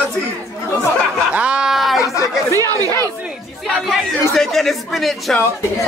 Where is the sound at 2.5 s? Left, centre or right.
Right.